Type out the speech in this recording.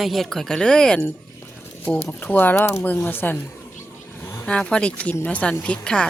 เฮ็ดข่อยก็เลยปลูกบักถั่วลองเบิ่งว่าซั่น หาพอได้กินว่าซั่นผิดคาด